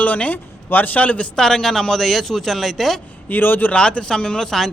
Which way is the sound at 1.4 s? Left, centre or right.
Left.